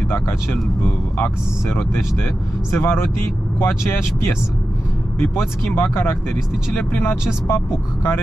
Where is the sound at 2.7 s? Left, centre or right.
Left.